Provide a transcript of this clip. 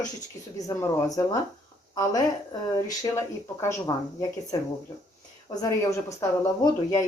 Трошечки собі заморозила, але рішила і покажу вам, як я це роблю. Ось зараз я вже поставила воду, я